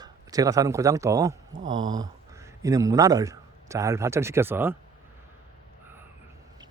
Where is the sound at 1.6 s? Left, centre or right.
Right.